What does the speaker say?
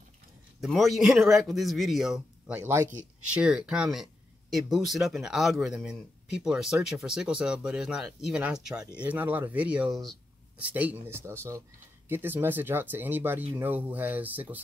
The more you interact with this video, like it, share it, comment, it boosts it up in the algorithm, and people are searching for sickle cell, but there's not, even I tried it, there's not a lot of videos stating this stuff. So get this message out to anybody you know who has sickle cell.